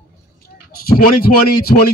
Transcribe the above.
2020,